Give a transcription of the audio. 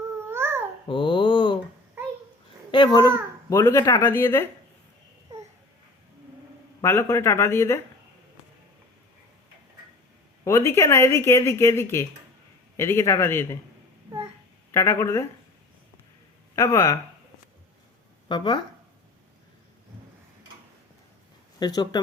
ও এ Bhulu, ভলুকে tata দিয়ে দে, ভালো করে টাটা দিয়ে দে। ওদিকে না, এদিকে এদিকে এদিকে এদিকে টাটা দিয়ে দে, টাটা করে দে। বাবা বাবা, এর চোখটা।